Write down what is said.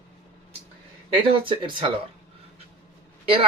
এটা হচ্ছে এর সালোয়ার। এর।